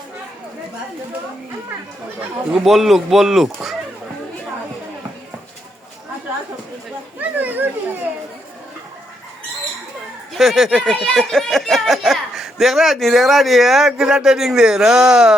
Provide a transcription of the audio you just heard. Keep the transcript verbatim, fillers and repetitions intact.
এগু বল্লুক বল্লুক। দেখরা নি, দেখরা নি, কিটা ট্রেনিং দে।